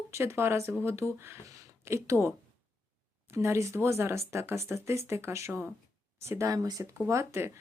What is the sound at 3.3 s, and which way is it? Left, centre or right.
Speech, right.